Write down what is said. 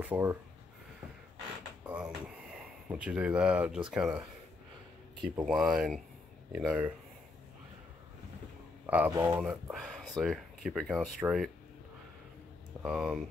Far. Once you do that, just kind of keep a line, you know, eyeballing it. So keep it kind of straight.